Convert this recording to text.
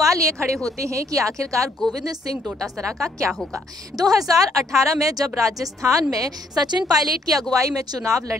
सवाल ये खड़े होते हैं कि आखिरकार गोविंद सिंह डोटासरा का क्या होगा। 2018 में जब राजस्थान में सचिन पायलट की अगुवाई में चुनाव लड़े।